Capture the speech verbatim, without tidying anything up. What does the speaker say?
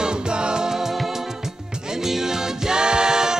Gbà ó, ènìyàn jẹ́.